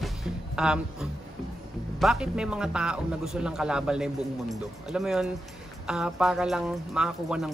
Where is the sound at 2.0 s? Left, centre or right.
Centre.